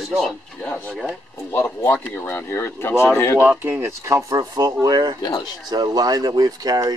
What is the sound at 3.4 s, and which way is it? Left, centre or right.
Speech, right.